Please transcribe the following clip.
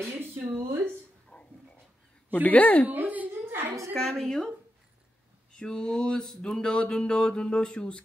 Shoes उठ गए? Shoes कहाँ है भैया? शूज ढूंढो ढूंढो ढूंढो शूज।